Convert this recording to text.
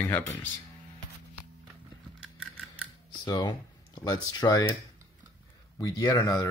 Happens. So let's try it with yet another.